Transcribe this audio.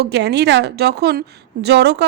জ্ঞানীরা যখন জড়।